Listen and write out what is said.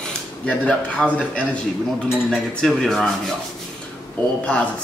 You gotta do that positive energy. We don't do no negativity around here. All positive.